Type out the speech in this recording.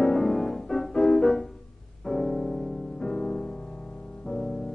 (no speech)